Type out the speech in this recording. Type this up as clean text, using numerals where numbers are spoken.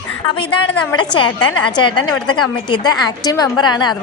അപ്പോൾ ഇതാണ് നമ്മുടെ ചേട്ടൻ. ആ ചേട്ടൻ ഇവിടുത്തെ കമ്മിറ്റിത്തെ ആക്റ്റീവ് മെമ്പറാണ്.